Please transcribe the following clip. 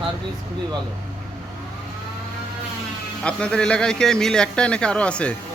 Service খুবই ভালো। আপনাদের এলাকায় কি এই মিল একটাই নাকি আরও আছে?